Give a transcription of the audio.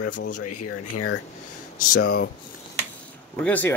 Riffles right here and here. So we're gonna see what